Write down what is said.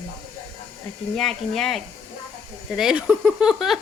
อ่ะกินแยกกินแยก จะได้รู้